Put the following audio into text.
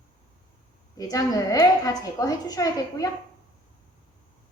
내장을 다 제거해 주셔야 되고요.